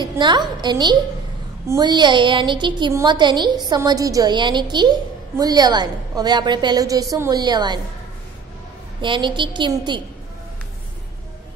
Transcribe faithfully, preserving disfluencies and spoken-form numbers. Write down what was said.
રીતના એની મૂલ્ય યાની કે કિંમત એની સમજવી જોઈએ, યાની કે મૂલ્યવાન. હવે આપણે પહેલું જોઈશું મૂલ્યવાન, યાની કે કિંમતી.